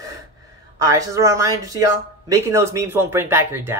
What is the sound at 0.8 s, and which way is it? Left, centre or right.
Speech, centre.